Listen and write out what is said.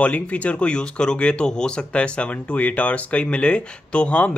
Calling feature को use करोगे तो हो सकता है 7 to 8 hours का ही मिले। तो हाँ,